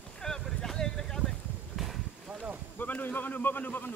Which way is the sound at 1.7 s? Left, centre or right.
Centre.